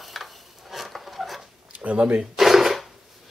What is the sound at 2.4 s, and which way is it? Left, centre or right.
Dishes, centre.